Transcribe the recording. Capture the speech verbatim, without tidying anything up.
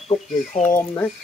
គុកយាយហមណា។